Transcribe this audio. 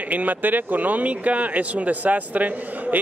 En materia económica es un desastre.